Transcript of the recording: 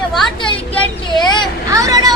வார்த்தையை கேட்டு அவரோட.